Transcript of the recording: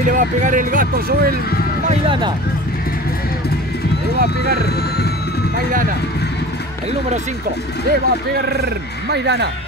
Le va a pegar el gato Joel Maidana. Le va a pegar Maidana. El número 5. Le va a pegar Maidana.